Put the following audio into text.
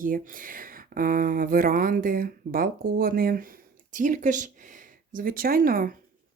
Є веранди, балкони. Тільки ж, звичайно,